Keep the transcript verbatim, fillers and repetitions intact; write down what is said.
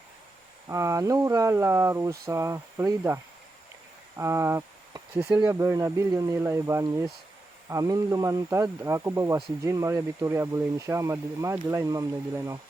Ah, Nora La Rosa Frida, ah, Cecilia Bernabelio, Nila Ibanez, Amin Lumantad, ako bawa si Jean Maria Victoria Abulencia, Mad- Madeline, Ma'am Madeline, oh.